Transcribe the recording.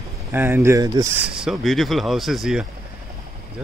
And there's so beautiful houses here.